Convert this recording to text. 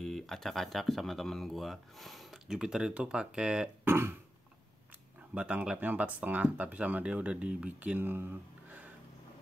Acak-acak sama temen gua. Jupiter itu pakai batang klepnya 4,5, tapi sama dia udah dibikin.